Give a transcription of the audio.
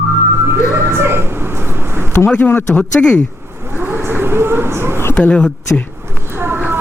তোমার কি মনে হচ্ছে, হচ্ছে কি? তাহলে হচ্ছে।